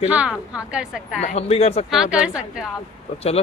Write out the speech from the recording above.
हाँ हाँ कर सकता है। हम भी कर सकते हैं। हाँ कर सकते हो आप। तो चलो।